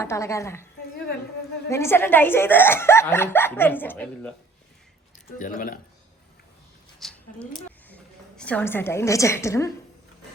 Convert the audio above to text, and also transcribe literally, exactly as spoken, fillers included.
പട്ടാളക്കാരനാ. ബെന്നിച്ചേട്ടൻ dye ചെയ്ത്. പറയുന്നില്ല ജന്മന. ജോൺ ചേട്ടാ, എന്റെ ചേട്ടനും.